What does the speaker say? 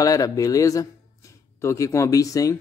Galera, beleza? Tô aqui com a Biz 100.